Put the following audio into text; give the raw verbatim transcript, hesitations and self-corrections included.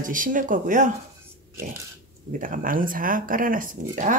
이제 심을 거고요. 네, 여기다가 망사 깔아놨습니다.